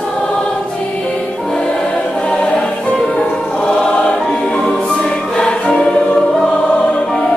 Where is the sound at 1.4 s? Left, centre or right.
Centre.